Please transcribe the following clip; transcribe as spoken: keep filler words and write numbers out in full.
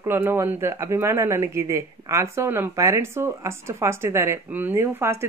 ಅನ್ನೋ ಒಂದು ಅಭಿಮಾನ ನನಗಿದೆ. ಆಲ್ಸೋ ನಮ್ಮ ಪೇರೆಂಟ್ಸು ಅಷ್ಟು ಫಾಸ್ಟ್ ಇದ್ದಾರೆ. ನೀವು ಫಾಸ್ಟ್.